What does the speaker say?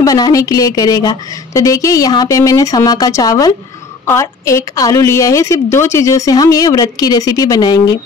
बनाने के लिए करेगा। तो देखिए यहाँ पे मैंने समा का चावल और एक आलू लिया है। सिर्फ दो चीज़ों से हम ये व्रत की रेसिपी बनाएंगे।